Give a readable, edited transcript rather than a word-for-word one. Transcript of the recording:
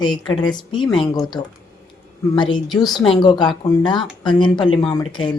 ఇక్కడ రెసిపీ మ్యాంగోతో, మరి juice mango కాకుండా బంగినపల్లి మామిడికాయలు.